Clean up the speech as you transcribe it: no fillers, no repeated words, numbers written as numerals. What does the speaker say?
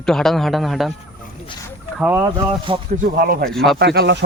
একটু হাঁটান হাঁটান হাঁটান। খাওয়া দাওয়া সবকিছু ভালো ভাই, মাথা কাল্লা।